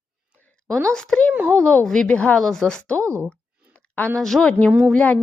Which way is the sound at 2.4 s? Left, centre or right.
Centre.